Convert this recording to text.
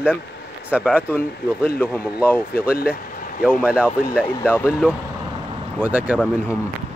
سبعة يظلهم الله في ظله يوم لا ظل إلا ظله، وذكر منهم.